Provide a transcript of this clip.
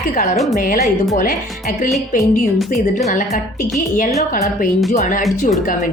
കളറും മേലെ ഇതുപോലെ acrylic paint use ചെയ്തിട്ട് നല്ല കട്ടിക്ക് യെല്ലോ കളർ പെയിന്റും ആണ് അടിച്ചു കൊടുക്കാൻ വേണ്ടി.